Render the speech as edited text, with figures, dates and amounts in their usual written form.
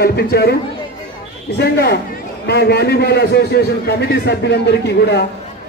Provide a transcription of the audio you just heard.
కల్పించారు. నిజంగా మా volleyball association committee సభ్యులందరికీ కూడా.